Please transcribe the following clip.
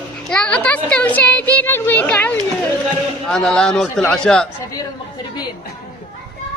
لا غطست مشاهدينك بيقعدوا. أنا الآن وقت العشاء. سفير المغتربين.